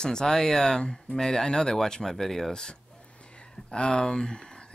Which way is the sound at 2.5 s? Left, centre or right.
Centre.